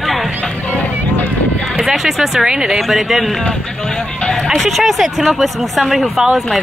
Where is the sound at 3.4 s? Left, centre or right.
Centre.